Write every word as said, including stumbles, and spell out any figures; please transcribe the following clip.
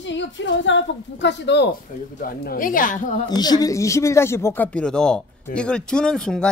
이거 필요 없어 북하시도 여기도 안 나와. 얘기 안. 이십일, 이십일 다시 복합비료도 이걸 주는 순간.